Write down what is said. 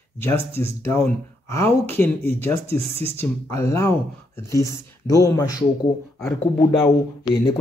justice down. How can a justice system allow this? Ndo mashoko ari kubudawo.